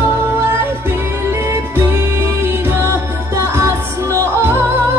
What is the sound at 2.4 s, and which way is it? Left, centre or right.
Music, right.